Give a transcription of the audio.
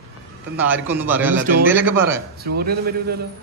ഇതെന്താ ആർക്കൊന്നും പറയാനില്ല, എന്തേലൊക്കെ പറ. സ്റ്റോറി ഒന്നും വരൂലല്ലോ.